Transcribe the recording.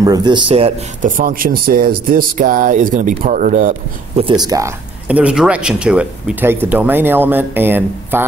Of this set, the function says this guy is going to be partnered up with this guy. And there's a direction to it. We take the domain element and find